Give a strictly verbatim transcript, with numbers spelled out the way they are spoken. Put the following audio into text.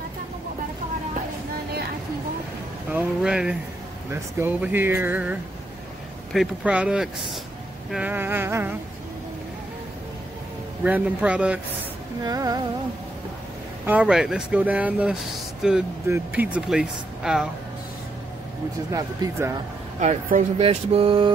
Alrighty, let's go over here. Paper products. Yeah. Random products. Yeah. All right, let's go down the, the, the pizza place aisle, which is not the pizza aisle. All right, frozen vegetables.